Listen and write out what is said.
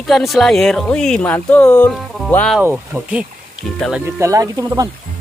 Ikan slayer. Wih, mantul. Wow, oke. Kita lanjutkan lagi teman-teman.